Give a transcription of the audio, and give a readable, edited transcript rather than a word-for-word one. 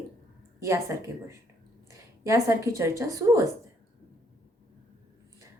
यासारखी गोष्ट, यासारखी चर्चा सुरू असते.